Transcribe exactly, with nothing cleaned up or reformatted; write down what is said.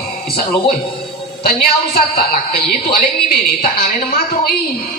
Isa lo boy. Tanya urusan tak lakkai itu alengi bini tak nalena matro i.